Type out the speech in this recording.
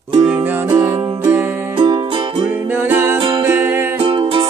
울면 안 돼, 울면 안 돼.